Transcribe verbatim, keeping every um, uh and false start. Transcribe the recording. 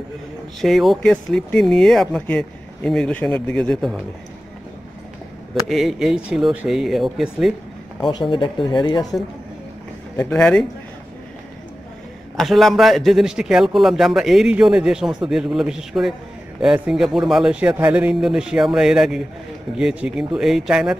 সেই ওকে স্লিপটি নিয়ে আপনাকে ইমিগ্রেশনের দিকে যেতে হবে। তো এই এই ছিল সেই ওকে স্লিপ। আমার সঙ্গে ডাক্তার হ্যারি আছেন। ডাক্তার হ্যারি, আসলে আমরা যে জিনিসটি খেয়াল করলাম যে আমরা এই রিজনে যে সমস্ত দেশগুলো, বিশেষ করে সিঙ্গাপুর, মালয়েশিয়া, থাইল্যান্ড, ইন্দোনেশিয়া আমরা এর আগে গিয়েছি, কিন্তু এই চায়না।